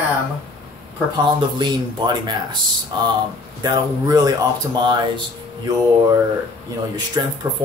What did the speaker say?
Per pound of lean body mass. That'll really optimize your, you know, your strength performance.